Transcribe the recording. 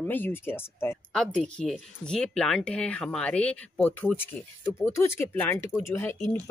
में यूज किया जा सकता है। अब देखिए ये प्लांट हैं हमारे पोथोज के। तो पोथोज के प्लांट को जो है इन